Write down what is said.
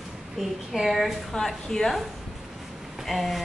A care card here, and